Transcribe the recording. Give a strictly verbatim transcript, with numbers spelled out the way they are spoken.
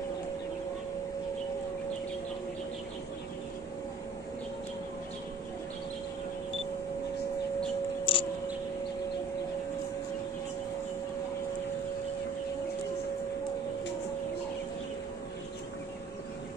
(no speech)